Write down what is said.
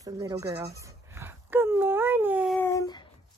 The little girls. Good morning.